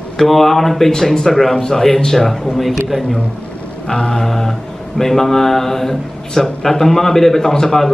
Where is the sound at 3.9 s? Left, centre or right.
Left.